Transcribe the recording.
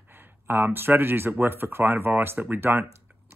Strategies that work for coronavirus that we don't